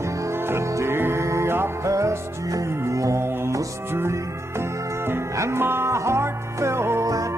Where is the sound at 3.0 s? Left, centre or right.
Right.